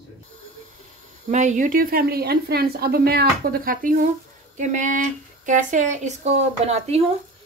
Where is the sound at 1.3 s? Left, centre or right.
Right.